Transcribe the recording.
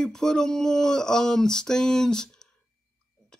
Put them on stands.